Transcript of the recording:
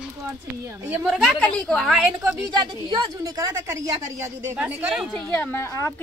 और चाहिए हमें। ये मुर्गा कली को, हाँ, इनको बीजा देखियो, जो निकला था करिया करिया जो देखो निकला। चाहिए हमें आप।